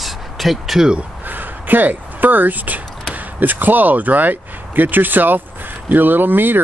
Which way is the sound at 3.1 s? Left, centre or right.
Right.